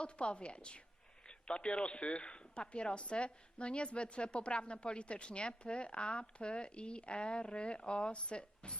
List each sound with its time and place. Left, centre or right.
0.0 s speech: left